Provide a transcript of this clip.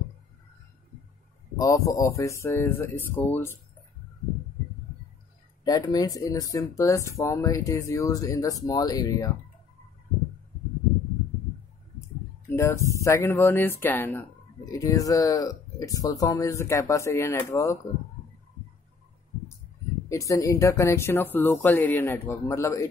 of offices, schools. That means in the simplest form it is used in the small area. The second one is CAN. It is its full form is Campus Area Network. It's an interconnection of local area network. Matlab.